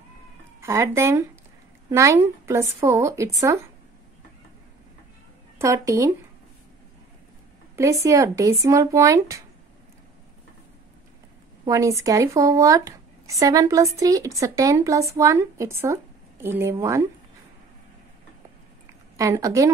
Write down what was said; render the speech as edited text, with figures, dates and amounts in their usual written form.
Add them. 9 plus 4, it's a 13. Place here decimal point. 1 is carry forward. 7 plus 3, it's a 10 plus 1, it's a 11. And again